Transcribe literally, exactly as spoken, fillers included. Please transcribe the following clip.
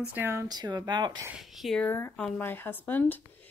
Comes down to about here on my husband,